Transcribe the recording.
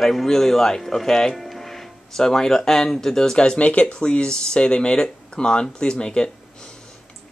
I really like, okay? So I want you to end. Did those guys make it? Please say they made it. Come on, please make it.